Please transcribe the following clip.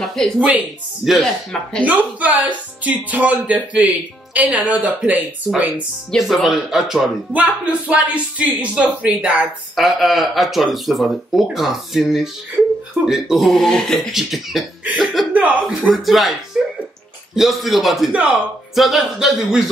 My plate is wins. Yes. Yeah, my plate. No first to turn the food in another plate wins. Yeah, Stephanie, actually. 1 plus 1 is 2. It's not 3, Dad. Actually, Stephanie, who can finish a whole chicken? No. With rice? Just think about it. No. So that's the wisdom.